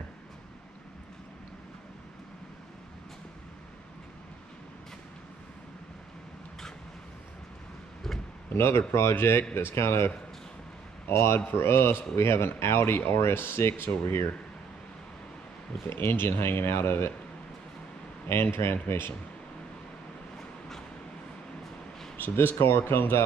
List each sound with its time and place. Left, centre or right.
8.5 s speech: left
9.4 s speech: left
9.8 s speech: left
15.9 s speech: left
18.3 s speech: left
22.1 s speech: left